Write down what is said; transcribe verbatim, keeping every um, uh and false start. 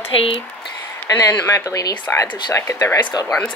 Tee. And then my Bellini slides, which are like the rose gold ones.